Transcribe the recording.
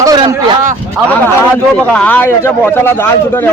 हा बघा, हा जो बघा, हा याच्या बोचाला झाल सुद्धा.